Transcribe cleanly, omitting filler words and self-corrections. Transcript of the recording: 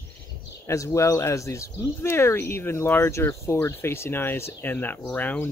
as well as these very even larger forward-facing eyes and that round